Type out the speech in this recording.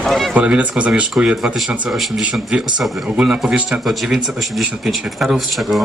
Wolę Mielecką zamieszkuje 2082 osoby. Ogólna powierzchnia to 985 hektarów, z czego